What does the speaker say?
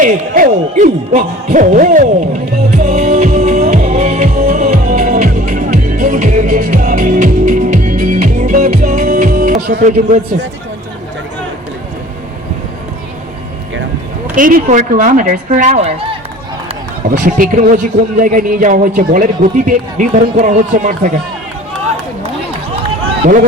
O U 4। প্রয়োজন রয়েছে। 84 kilometers per hour. অবশ্যই টেকনোলজি কোন জায়গায় নিয়ে যাওয়া হয়েছে, বলের গতিবেগ নির্ধারণ করা হচ্ছে মাঠ থেকে। দলগত।